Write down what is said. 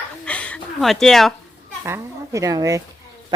ห่อแจ่ว ป้า พี่น้องเอ้ย